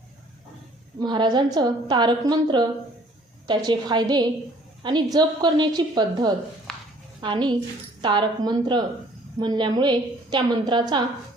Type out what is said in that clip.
महाराजांचं तारक मंत्र, त्याचे फायदे आणि जप करण्याची पद्धत आणि तारक मंत्र म्हणल्यामुळे त्या मंत्राचा.